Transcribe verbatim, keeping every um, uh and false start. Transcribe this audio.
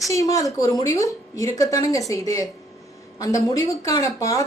நிச்சயமா அதுக்கு ஒரு முடிவு இருக்கத்தானுங்க செய்து. அந்த முடிவுக்கான பாதை.